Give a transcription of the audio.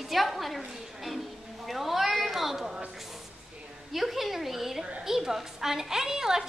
You don't want to read any normal books, you can read ebooks on any electronic.